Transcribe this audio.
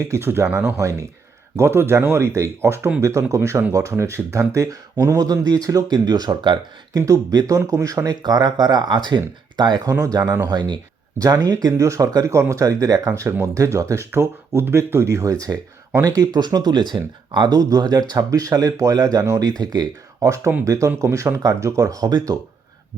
কিছু জানানো হয়নি। গত জানুয়ারিতেই অষ্টম বেতন কমিশন গঠনের সিদ্ধান্তে অনুমোদন দিয়েছিল কেন্দ্রীয় সরকার, কিন্তু বেতন কমিশনে কারা কারা আছেন তা এখনও জানানো হয়নি। জানিয়ে কেন্দ্রীয় সরকারি কর্মচারীদের একাংশের মধ্যে যথেষ্ট উদ্বেগ তৈরি হয়েছে। অনেকেই প্রশ্ন তুলেছেন, আদৌ 2026 সালের 1 জানুয়ারি থেকে অষ্টম বেতন কমিশন কার্যকর হবে তো?